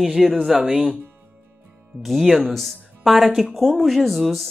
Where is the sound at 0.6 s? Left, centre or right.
Centre.